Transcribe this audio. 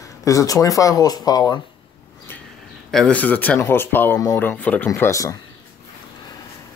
This is a 25 horsepower, and this is a 10 horsepower motor for the compressor.